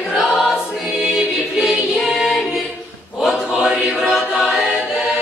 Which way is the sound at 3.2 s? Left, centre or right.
Centre.